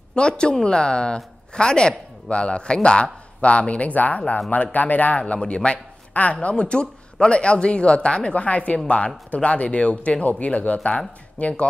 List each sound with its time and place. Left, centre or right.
0.1 s speech: left
5.4 s speech: left